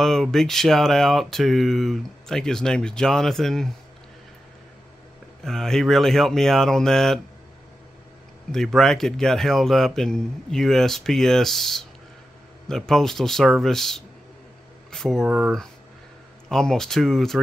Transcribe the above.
Big shout out to, I think his name is Jonathan. He really helped me out on that. The bracket got held up in USPS, the Postal Service, for almost 2-3